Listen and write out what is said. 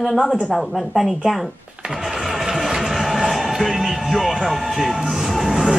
In another development, Benny Gantz. They need your help, kids.